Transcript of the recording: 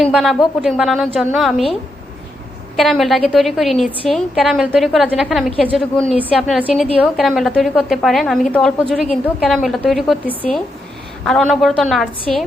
বানাবো। পুডিং বানানোর জন্য আমি ক্যারামেলটাকে তৈরি করে নিচ্ছি। ক্যারামেল তৈরি করার জন্য এখানে আমি খেজুর গুড় নিয়েছি। আপনারা চিনি দিয়েও ক্যারামেলটা তৈরি করতে পারেন। আমি কিন্তু অল্প জুড়ে কিন্তু ক্যারামেলটা তৈরি করতেছি আর অনবরত নাড়ছি।